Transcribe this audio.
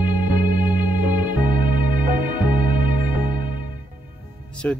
So